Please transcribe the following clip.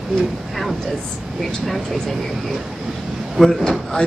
Count as rich countries in your view? Well, I